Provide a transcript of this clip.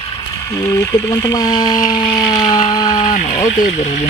Oke teman-teman. Oke, berhubung